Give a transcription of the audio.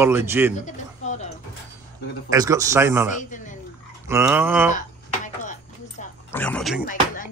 Bottle of gin. Look at the photo. Look at the photo. It's got Satan on it. Satan and Oh. Michael, who's that? Yeah, I'm not drinking. Michael.